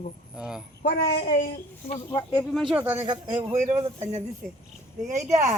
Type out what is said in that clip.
হ্যাঁ। পরে এই এপি মানুষ হইরে বাজার তাইনা দিছে এইটা।